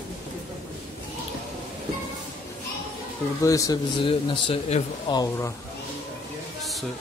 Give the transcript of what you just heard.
Burada isə bizi nəsə ev aurası.